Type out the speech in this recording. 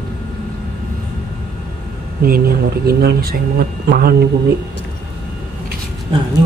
Ini yang original nih, sayang banget, mahal nih gue beli. Nah, ini.